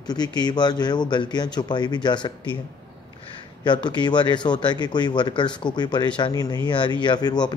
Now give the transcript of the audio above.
क्योंकि कई बार जो है वो गलतियाँ छुपाई भी जा सकती हैं, या तो कई बार ऐसा होता है कि कोई वर्कर्स को कोई परेशानी नहीं आ रही या फिर वो अपनी।